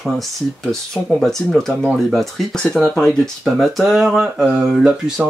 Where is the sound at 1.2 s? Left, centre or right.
Centre.